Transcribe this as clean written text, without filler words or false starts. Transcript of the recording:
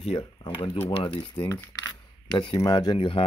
Here, I'm going to do one of these things. Let's imagine you have